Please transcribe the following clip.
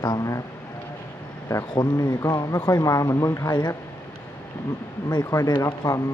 ตังนะครับ แต่คนนี่ก็ไม่ค่อยมาเหมือนเมืองไทยครับ ไม่ค่อยได้รับความ